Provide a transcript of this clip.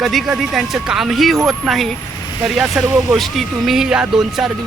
कधी कधी त्यांचं कामही होत नाही. तर या सर्व गोष्टी तुम्ही या 2-4 दिवस.